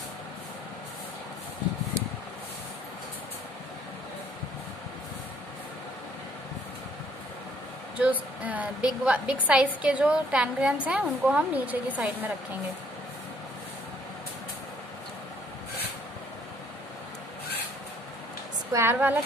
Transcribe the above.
जो big size के जो टैनग्राम्स हैं उनको हम नीचे की साइड में रखेंगे। स्क्वायर वाला।